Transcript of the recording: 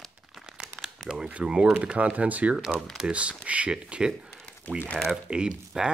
Going through more of the contents here of this Schiit kit, we have a bag.